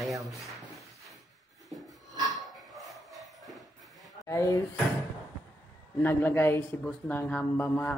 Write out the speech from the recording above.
Ayaw. Guys, naglagay si boss ng hamba mga.